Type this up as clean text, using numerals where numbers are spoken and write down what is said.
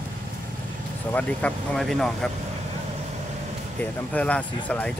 สวัสดีครับพ่อแม่พี่น้องครับ เพจอำเภอราศีสไลย